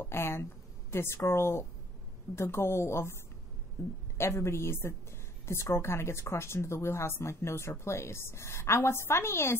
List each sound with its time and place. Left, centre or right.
0.0 s speech: left